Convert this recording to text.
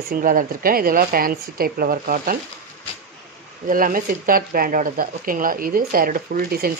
சிங்கிளாக தான் எடுத்திருக்கேன். இதெல்லாம் ஃபேன்சி டைப்பில் வர காட்டன். இதெல்லாமே சித்தார்த் பிராண்டோட தான். ஓகேங்களா? இது சாரியோட ஃபுல் டிசைன்.